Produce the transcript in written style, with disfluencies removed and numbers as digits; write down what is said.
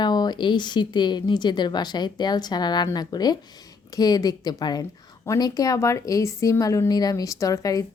এই শীতে নিজেদের বাসায় তেল ছাড়া রান্না করে খেয়ে দেখতে পারেন। অনেকে আবার এই সিম আলুর নিরামিষ তরকারি।